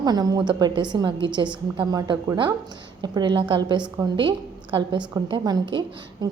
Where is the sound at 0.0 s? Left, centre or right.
Centre.